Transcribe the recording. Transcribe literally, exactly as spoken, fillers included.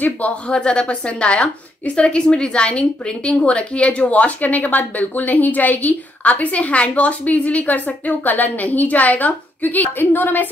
बहुत ज्यादा पसंद आया। इस तरह की इसमें डिजाइनिंग प्रिंटिंग हो रखी है जो वॉश करने के बाद बिल्कुल नहीं जाएगी। आप इसे हैंड वॉश भी इजीली कर सकते हो, कलर नहीं जाएगा, क्योंकि इन दोनों में से।